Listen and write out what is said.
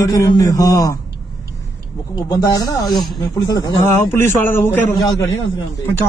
हाँ। वो बंदा आया था ना, जो पुलिस वाला था। हाँ, वो पुलिस वाला था, वो कह रहा 50 गाड़ियां कम से कम। 50।